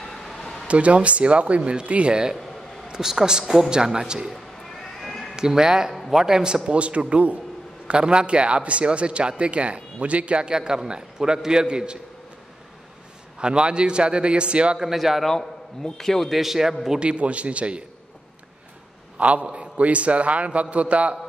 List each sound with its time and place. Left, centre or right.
0.0 s a sound: centre
0.7 s a man's voice: right
2.9 s a man's voice: centre
5.0 s cat: centre
5.3 s a man's voice: centre
13.4 s a man's voice: right
14.8 s a man's voice: centre
16.0 s speech: centre
16.3 s a man's voice: centre
17.0 s a man's voice: right
19.1 s a man's voice: right